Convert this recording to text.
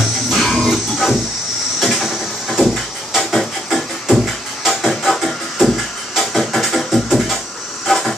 (no speech)